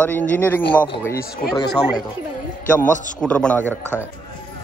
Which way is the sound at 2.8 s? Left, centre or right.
Left.